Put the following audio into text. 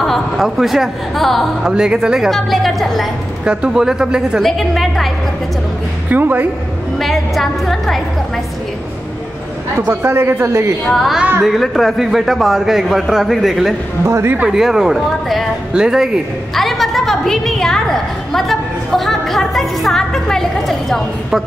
अब खुश है? हाँ। अब लेके चलेगा? कब लेकर चल रहा है? क्या तू बोले तब लेके चले। लेकिन मैं ड्राइव करके चलूंगी। क्यों भाई? मैं जानती हूँ ना ड्राइव करना, इसलिए। तू पक्का लेके चलेगी? हाँ। देख ले ट्रैफिक बेटा बाहर का, एक बार ट्रैफिक देख ले, भरी पड़ी है रोड। बहुत है। ले जाएगी? अरे मतलब अभी नहीं यार, मतलब वहाँ घर तक, हिसार तक मैं लेकर चली जाऊंगी। पक्का?